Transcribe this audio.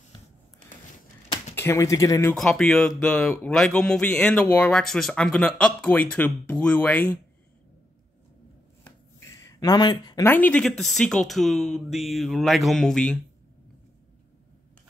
Can't wait to get a new copy of the Lego Movie and the Lorax, which I'm gonna upgrade to Blu-ray. And I need to get the sequel to the Lego Movie.